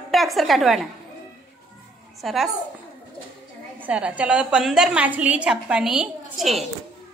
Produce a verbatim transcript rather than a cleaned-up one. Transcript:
મોટા અક્ષર કાઢવાના. સરસ સરસ. ચલો, હવે પંદર માછલી છાપવાની છે.